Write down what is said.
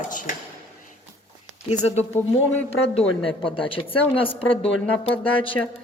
І за допомогою продольної подачі. Це у нас продольна подача.